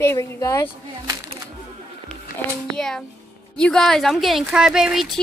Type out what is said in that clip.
Favorite, you guys. And yeah. You guys, I'm getting Crybaby